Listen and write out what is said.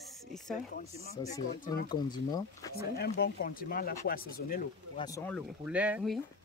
Et ça? Ça, c'est un condiment. C'est un bon condiment là pour assaisonner le poisson, le poulet. Oui.